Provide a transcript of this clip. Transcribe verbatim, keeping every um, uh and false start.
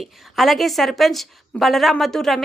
అలాగే సర్పంచ్ బలరామద్దు రమేష్.